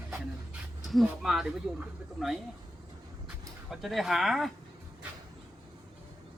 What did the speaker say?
แค่นั้น ตอบมาเดี๋ยวว่าโยนขึ้นไปตรงไหน เขาจะได้หา